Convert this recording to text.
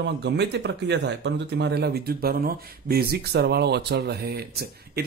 ગમે તે પ્રક્રિયા થાય, પરંતુ તેમાં રહેલા વિદ્યુત ભારોનો બેઝિક સરવાળો અચળ રહે છે.